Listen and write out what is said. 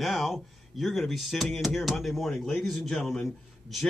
Now you're going to be sitting in here Monday morning. Ladies and gentlemen, J.